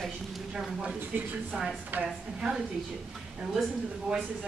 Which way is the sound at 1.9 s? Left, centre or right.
Right.